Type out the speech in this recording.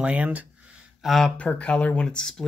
Land per color when it's split.